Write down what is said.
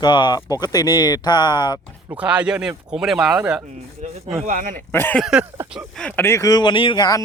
ก็ปกตินี่ถ้าลูกค้าเยอะนี่คงไม่ได้มาแล้วเนี่ย อืมก็ว่างั้นเนี่ย อันนี้คือวันนี้งาน